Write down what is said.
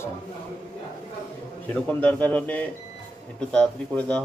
সেরকম দরকার হলে একটু তাড়াতাড়ি করে দেওয়া।